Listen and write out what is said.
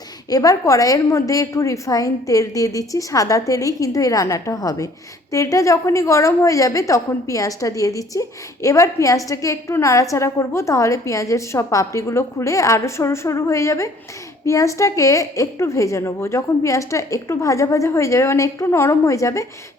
এবার কড়াইয়ের মধ্যে একটু রিফাইন তেল দিয়ে দিচ্ছি, সাদা তেলেই কিন্তু এই রান্নাটা হবে। তেলটা যখনই গরম হয়ে যাবে তখন পেঁয়াজটা দিয়ে দিচ্ছি। এবার পেঁয়াজটাকে একটু নাড়াচাড়া করব, তাহলে পেঁয়াজের সব পাপড়িগুলো খুলে আরও সরু সরু হয়ে যাবে। পেঁয়াজটাকে একটু ভেজে নেবো। যখন পেঁয়াজটা একটু ভাজা ভাজা হয়ে যাবে, মানে একটু নরম হয়ে যাবে,